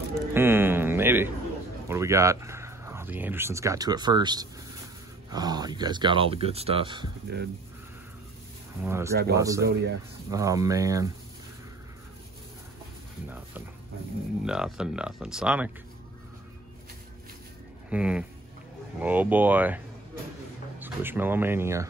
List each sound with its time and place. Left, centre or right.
0.1 s a sound: centre
1.9 s speech: centre
7.3 s speech: right
8.8 s speech: centre
9.6 s speech: right
10.3 s speech: centre
14.4 s speech: centre
17.8 s speech: centre
20.8 s speech: centre